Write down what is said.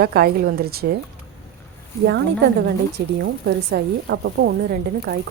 காய்கள் வந்துருச்சு. யானை தந்த வெண்டை செடியும் பெருசாகி அப்பப்போ 1 2ன்னு காய்.